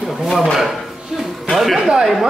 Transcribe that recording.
Vamos lá, Moraes. Pode mandar aí, manda.